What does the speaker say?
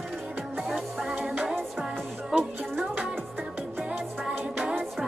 Oh.